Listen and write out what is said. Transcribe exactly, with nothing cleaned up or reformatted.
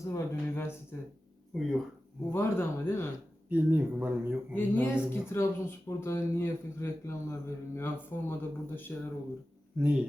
Vardı üniversite. O yok. O vardı ama, değil mi? Bilmiyorum ki var mı yok mu. Ya niye eski Trabzonspor'da niye reklamlar verilmiyor? Ya formada burada şeyler olur. Niye?